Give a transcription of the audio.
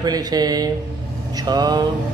આપેલી છે 6.